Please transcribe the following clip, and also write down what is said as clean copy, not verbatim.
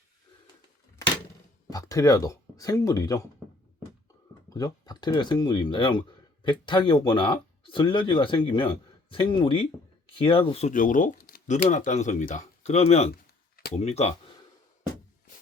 박테리아도 생물이죠. 그죠? 박테리아 생물입니다. 여러분, 백탁이 오거나 슬러지가 생기면 생물이 기하급수적으로 늘어났다는 소리입니다. 그러면 뭡니까?